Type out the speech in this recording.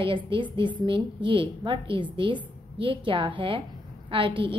This, this mean ये। What is this, ये क्या है। ITE।